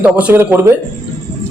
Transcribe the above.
অবশ্যই করে করবে।